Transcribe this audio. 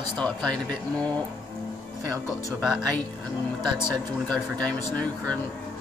I started playing a bit more. I think I got to about 8, and my dad said, do you want to go for a game of snooker? And